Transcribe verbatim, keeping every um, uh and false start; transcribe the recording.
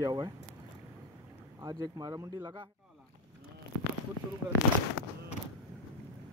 किया हुआ है। आज एक मारामुंडी लगा है, खुद शुरू कर दिया।